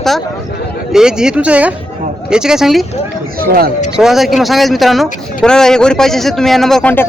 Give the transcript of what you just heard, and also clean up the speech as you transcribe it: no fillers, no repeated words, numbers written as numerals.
आता हे तुमचं आहे का? याची काय सांगली? 16,000 किंमत सांगायचं मित्रांनो. कोणाला हे गोरी पाहिजे असेल, तुम्ही या नंबर कॉन्टॅक्ट.